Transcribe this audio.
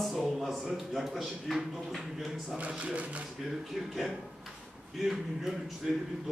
Olmazı yaklaşık 29 milyon insan aşı yapılması gerekirken 1 milyon 350 bin.